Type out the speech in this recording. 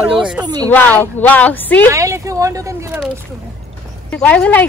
Rose to me. Wow, wow. See? Payal, if you want, you can give a rose to me. Why will I